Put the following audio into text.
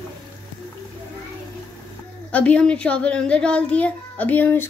अभी हमने चावल अंदर डाल दिया। अभी हम।